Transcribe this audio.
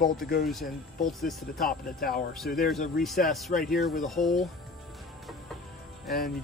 Bolt that goes and bolts this to the top of the tower. So there's a recess right here with a hole, and you